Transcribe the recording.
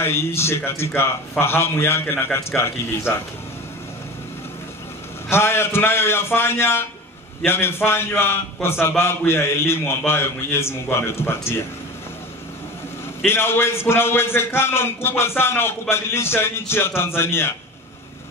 Iishe katika fahamu yake na katika akili zake. Haya tunayoyafanya yamefanywa kwa sababu ya elimu ambayo Mwenyezi Mungu ametupatia. Kuna uwezekano mkubwa sana wa kubadilisha nchi ya Tanzania.